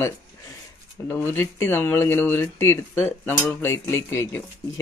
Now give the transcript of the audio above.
ഉരുട്ടി നമ്മളിങ്ങനെ ഉരുട്ടിയെടുത്ത് നമ്മൾ പ്ലേറ്റിലേക്ക് വയ്ക്കും.